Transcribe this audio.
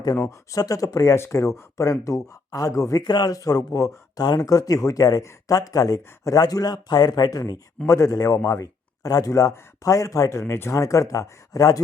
માટેનો સતત પ્રયાસ કર્યો, પરંતુ આગ વિકરાળ સ્વરૂપ ધારણ કરતી હોય ત્યારે તાત્કાલિક રાજુલા ફાયર ફાઇટરની મદદ લેવામાં આવી. રાજુલા ફાયર ફાઇટરને જાણ કરતા રાજુલા.